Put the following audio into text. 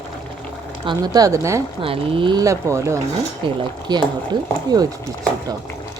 എന്നിട്ട് അതിനെ നല്ല പോലെ ഒന്ന് ഇളക്കി അങ്ങോട്ട് യോജിപ്പിച്ചു കേട്ടോ.